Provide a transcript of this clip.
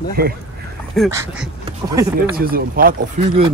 Wir sitzen jetzt hier so im Park auf Hügeln.